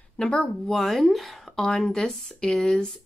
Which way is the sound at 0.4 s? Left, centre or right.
Centre.